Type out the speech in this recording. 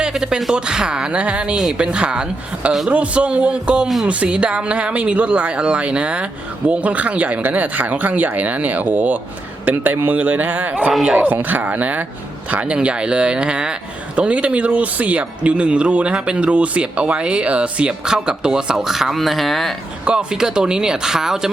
แรกก็จะเป็นตัวฐานนะฮะนี่เป็นฐานรูปทรงวงกลมสีดำนะฮะไม่มีลวดลายอะไรนะ วงค่อนข้างใหญ่เหมือนกันเนี่ยฐานค่อนข้างใหญ่นะเนี่ยโอ้โหเต็มเต็มมือเลยนะฮะความใหญ่ของฐานนะ ฐานอย่างใหญ่เลยนะฮะตรงนี้ก็จะมีรูเสียบอยู่หนึ่งรูนะฮะเป็นรูเสียบเอาไว้เสียบเข้ากับตัวเสาค้ำนะฮะก็ฟิกเกอร์ตัวนี้เนี่ยเท้าจะ